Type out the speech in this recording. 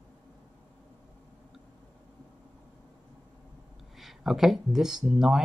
Okay, this 9